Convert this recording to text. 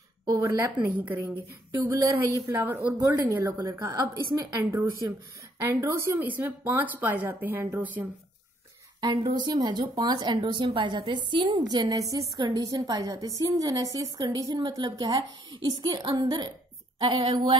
Overlap नहीं करेंगे। Tubular है ये फ्लावर और golden yellow colour का। अब इसमें एंड्रोशियम इसमें 5 पाए जाते हैं। एंड्रोशियम है जो 5 एंड्रोशियम पाए जाते हैं। सिनजेनेसिस कंडीशन पाई जाती है। सिनजेनेसिस कंडीशन मतलब क्या है, इसके अंदर वो।